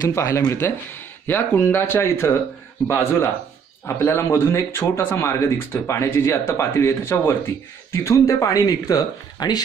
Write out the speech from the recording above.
इथून पाहायला मिळतंय. या कुंडाच्या इथं बाजूला आपल्याला मधून एक छोटासा मार्ग दिसतोय, पाण्याची जी आत्ता पातळी आहे त्याच्या वरती, तिथून ते पाणी निघतं आणि.